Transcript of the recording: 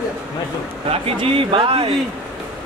Rakhi ji bye.